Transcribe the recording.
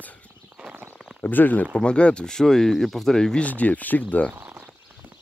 Обязательно помогает все, и я повторяю, везде, всегда.